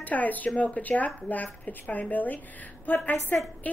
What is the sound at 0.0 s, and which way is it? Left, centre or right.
A woman's voice, left.